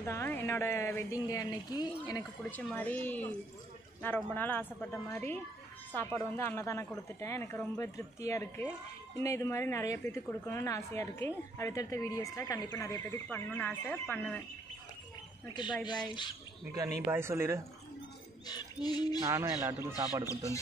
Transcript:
தான் என்னோடய wedding day அன்னைக்கு எனக்கு பிடிச்ச மாதிரி நான் ரொம்ப நாள் ஆசைப்பட்ட மாதிரி சாப்பாடு வந்து அன்னதானம் கொடுத்துட்டேன். எனக்கு ரொம்ப திருப்தியாக இருக்குது. இன்னும் இது மாதிரி நிறைய பேத்துக்கு கொடுக்கணும்னு ஆசையாக இருக்குது. அடுத்தடுத்த வீடியோஸில் கண்டிப்பாக நிறைய பேத்துக்கு பண்ணணும்னு ஆசை, பண்ணுவேன். ஓகே, பாய் பாய். மிக்கா, நீ பாய் சொல்லிடு. நானும் எல்லாத்துக்கும் சாப்பாடு கொடுத்து.